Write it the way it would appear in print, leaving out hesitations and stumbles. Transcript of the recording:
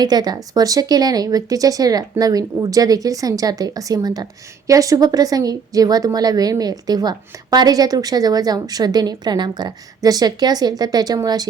त्याचा स्पर्श केल्याने व्यक्तीच्या शरीरात नवीन ऊर्जा देखील संचारते असे म्हणतात. या शुभ प्रसंगी जेव्हा तुम्हाला वेळ मिळेल तेव्हा पारिजात वृक्षाजवळ जाऊन श्रद्धेने प्रणाम करा. जर शक्य असेल तर त्याच्या मुळाशी.